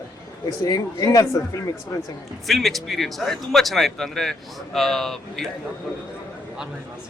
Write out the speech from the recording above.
ಹೆಂಗ್ ಅನ್ಸ್ತದೆ film experience ಹೆಂಗೆ? ಫಿಲ್ಮ್ ಎಕ್ಸ್ಪೀರಿಯನ್ಸ್ ತುಂಬಾ ಚೆನ್ನಾಗಿತ್ತು. ಅಂದ್ರೆ.